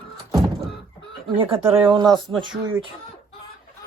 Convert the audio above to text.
Некоторые у нас ночують.